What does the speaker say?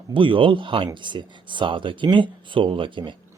Bu yol hangisi? Sağdaki mi, soldaki mi?